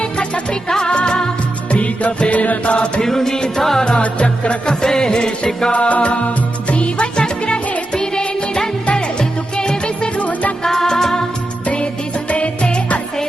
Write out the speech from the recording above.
खत पिका. पीक पेरता फिरुनी चारा, चक्र कसे हे शिका. जीवचक्र हे फिरे निरंतर, इतुके विसरू नका. जे दिसते ते असे.